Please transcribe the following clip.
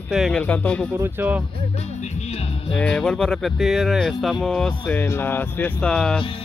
En el Cantón Cucurucho. Vuelvo a repetir, estamos en las fiestas.